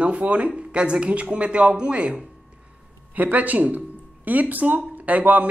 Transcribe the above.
Não forem, quer dizer que a gente cometeu algum erro. Repetindo, y é igual a